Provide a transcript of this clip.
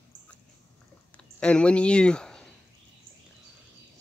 And when you